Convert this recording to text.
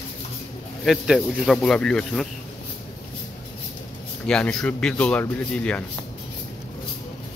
Et de ucuza bulabiliyorsunuz. Yani şu 1 dolar bile değil yani.